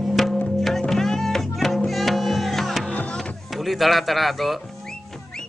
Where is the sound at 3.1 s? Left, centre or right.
Centre.